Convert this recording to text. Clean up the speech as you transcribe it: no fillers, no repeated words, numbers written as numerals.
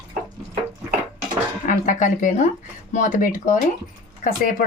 అంతా కలిపాను. మూత పెట్టుకొని కాసేపు.